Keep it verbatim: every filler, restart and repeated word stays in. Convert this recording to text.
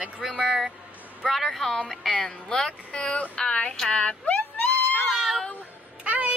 The groomer brought her home, and look who I have with me! Hello! Hi!